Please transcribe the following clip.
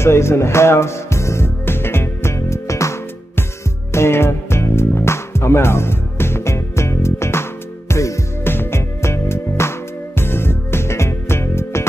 In the house, and I'm out. Peace.